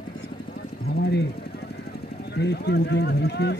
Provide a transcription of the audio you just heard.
हमारे देश के उज्जवल भविष्य।